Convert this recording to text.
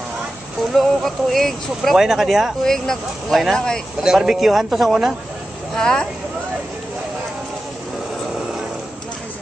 Pulo ko ka tuig, sobra. Why na ka diha? Tuig nag Why na? Kay Barbecuehan to sa una? Ha?